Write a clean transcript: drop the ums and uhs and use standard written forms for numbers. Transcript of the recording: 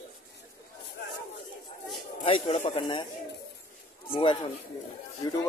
भाई थोड़ा पकड़ना है mobile phone, YouTube.